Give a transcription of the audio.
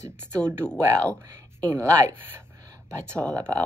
To still do well in life. But it's all about